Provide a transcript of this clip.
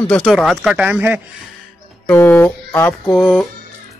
दोस्तों रात का टाइम है तो आपको।